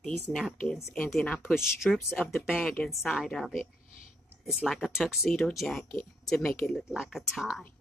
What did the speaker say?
These napkins, and then I put strips of the bag inside of it. It's like a tuxedo jacket to make it look like a tie.